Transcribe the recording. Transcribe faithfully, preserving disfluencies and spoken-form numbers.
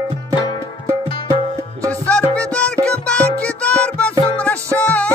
چې سر پې درکم باقیدار به څومره ښه.